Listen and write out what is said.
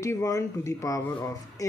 81 to the power of